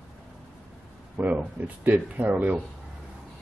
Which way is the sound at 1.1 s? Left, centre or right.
Right.